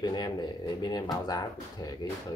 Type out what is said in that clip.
Bên em để bên em báo giá cụ thể cái thời.